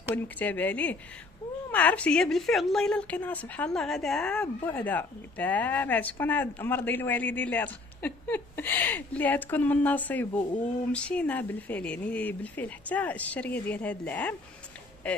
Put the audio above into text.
تكون مكتبه ليه، وما عرفتش هي بالفعل والله الا لقيناها سبحان الله غادا بوحدها. قلت ما شكون هاد مرضي الوالدين اللي هتكون من نصيبه. ومشينا بالفعل، يعني بالفعل حتى الشريه ديال هاد العام.